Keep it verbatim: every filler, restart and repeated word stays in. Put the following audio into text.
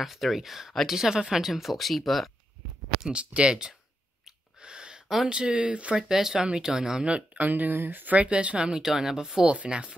F three. I did have a Phantom Foxy, but it's dead. On to Fredbear's Family Diner. I'm not. I'm doing Fredbear's Family Diner before FNAF.